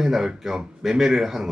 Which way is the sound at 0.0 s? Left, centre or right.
Centre.